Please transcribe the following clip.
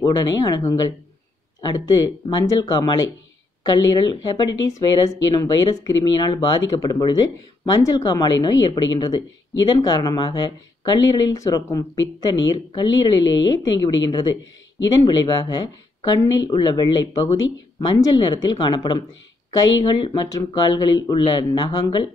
உடனே அணுகுங்கள். அடுத்து மஞ்சள் காமாலை. கல்லீரல் ஹெப்படைட்டிஸ் வைரஸ் எனும் வைரஸ் கிருமியினால் பாதிக்கப்படும் பொழுது மஞ்சள் காமாலை நோய் ஏற்படுகின்றது. இதன் காரணமாக கல்லீரலில் சுரக்கும் பித்த நீர் கல்லீரலிலேயே தேங்கிவிடுகின்றது. இதன் விளைவாக கண்ணில் உள்ள வெள்ளை பகுதி மஞ்சள் நிறத்தில் காணப்படும். கைகள் மற்றும் கால்களில் உள்ள நகங்கள்